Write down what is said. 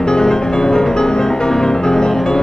(no speech)